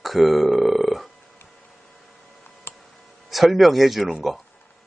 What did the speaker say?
설명해 주는 거.